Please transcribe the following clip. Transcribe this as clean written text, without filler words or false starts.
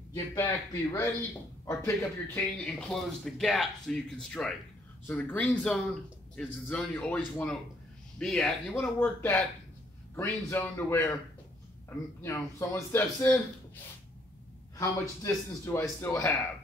Get back, be ready, or pick up your cane and close the gap so you can strike. So the green zone is the zone you always want to be at. You want to work that green zone to where, someone steps in, how much distance do I still have?